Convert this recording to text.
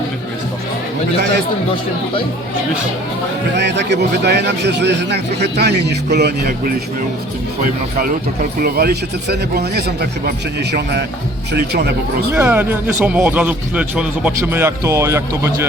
Innych miejscach. Będziesz częstym gościem tutaj? Oczywiście. Pytanie takie, bo wydaje nam się, że jest jednak trochę taniej niż w Kolonii, jak byliśmy w tym twoim lokalu, to kalkulowaliście te ceny, bo one nie są tak chyba przeniesione, przeliczone po prostu. Nie, nie, nie są od razu przeliczone. Zobaczymy, jak to będzie.